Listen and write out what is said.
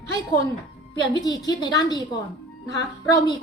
ให้คนเปลี่ยนวิธีคิดในด้านดีก่อนนะคะ เรามี